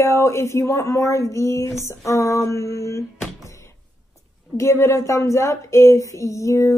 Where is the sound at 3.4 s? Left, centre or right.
Left.